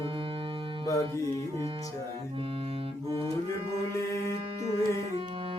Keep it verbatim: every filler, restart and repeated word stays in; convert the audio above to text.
বাগিচায় বুলবুলি তুই।